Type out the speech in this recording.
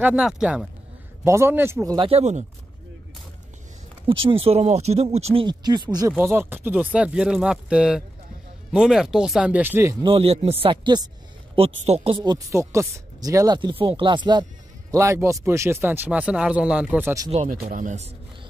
Faqat naqdgami? Bozor nechi pul qildi aka buni? 3000 so'ramoqchi edim, 3200 уже bozor qilibdi do'stlar, berilmabdi. Nomer 95 078 39 39. Jigarlar, telefon qilasizlar, like bosib qo'yish esdan chiqmasin, arzonlarni ko'rsatishda davom etaveramiz.